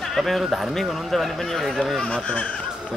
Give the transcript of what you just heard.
तपाईँहरू धार्मिक हुनुहुन्छ भने पनि यो एकदमै महत्त्वपूर्ण।